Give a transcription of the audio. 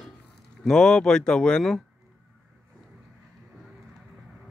No, pues ahí está bueno.